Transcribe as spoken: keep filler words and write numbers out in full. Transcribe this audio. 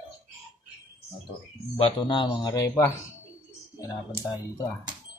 Bato, bato na mga repa. Hirapan tayo dito ah.